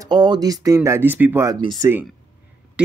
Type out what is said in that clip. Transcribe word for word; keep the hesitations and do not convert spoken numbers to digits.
All these things that these people have been saying.